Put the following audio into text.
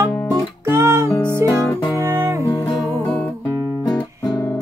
Cancionero.